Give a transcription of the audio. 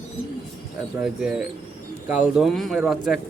তারপরে যে কালদম এর বাচ্চা।